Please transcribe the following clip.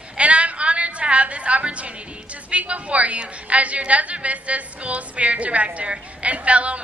And I'm honored to have this opportunity to speak before you as your Desert Vista School Spirit Director and fellow